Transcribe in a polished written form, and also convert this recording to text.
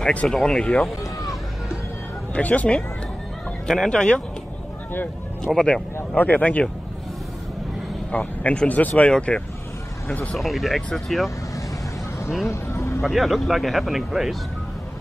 Exit only here. Excuse me? Can I enter here? Here. Over there. Okay, thank you. Oh, entrance this way, okay. This is only the exit here. But yeah, looks like a happening place.